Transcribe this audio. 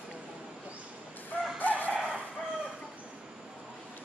(no speech)